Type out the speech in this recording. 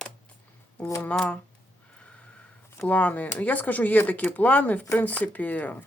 Луна. Плани. Я скажу, є такі плани, в принципі.